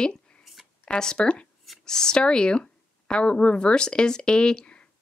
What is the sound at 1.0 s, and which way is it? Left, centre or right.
Speech, centre.